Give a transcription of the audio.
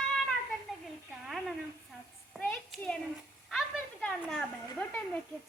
കാണാത്തുണ്ടെങ്കിൽ കാണണം, സബ്സ്ക്രൈബ് ചെയ്യണം, അപ്പുറത്ത് കാണുന്ന ബെൽ ബട്ടൺ.